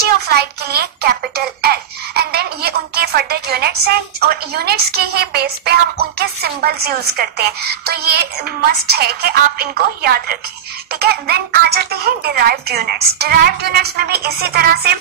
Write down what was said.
Of light के लिए capital L. And then ये उनके फर्दर यूनिट्स हैं और यूनिट्स के ही बेस पे हम उनके सिंबल्स यूज करते हैं, तो ये मस्ट है कि आप इनको याद रखें, ठीक है। Then आ जाते हैं derived units. Derived units में भी इसी तरह से।